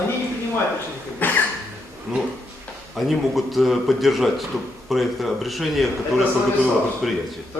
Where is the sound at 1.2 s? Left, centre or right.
Left.